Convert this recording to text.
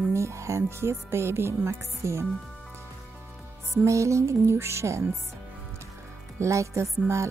And his baby Maxime. Smelling new scents, like the smell